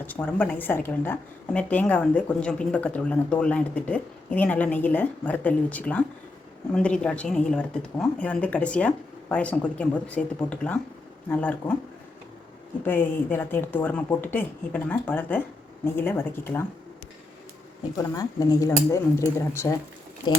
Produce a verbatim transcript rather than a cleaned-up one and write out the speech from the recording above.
அரைச்சிக்குவோம். ரொம்ப நைஸாக அரைக்க வேண்டாம். அதுமாதிரி தேங்காய் வந்து கொஞ்சம் பின்பக்கத்தில் உள்ள அந்த தோல்லாம் எடுத்துகிட்டு இதையும் நல்லா நெய்யில் வறுத்தள்ளி வச்சுக்கலாம். முந்திரி திராட்சையும் நெய்யில் வறுத்துக்குவோம். இது வந்து கடைசியாக பாயசம் கொதிக்கும் போது சேர்த்து போட்டுக்கலாம், நல்லாயிருக்கும். இப்போ இது எல்லாத்தையும் எடுத்து ஓரமாக போட்டுட்டு இப்போ நம்ம பழத்தை நெய்யில் வதக்கிக்கலாம். இப்போ நம்ம இந்த நெய்யில் வந்து முந்திரி திராட்சை தேங்காய்.